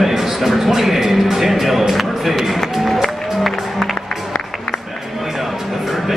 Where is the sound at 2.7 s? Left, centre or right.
Centre.